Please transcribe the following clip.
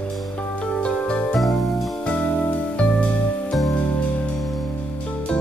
(no speech)